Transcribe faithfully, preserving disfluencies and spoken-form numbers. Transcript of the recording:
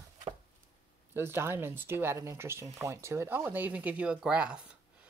Those diamonds do add an interesting point to it. Oh, and they even give you a graph.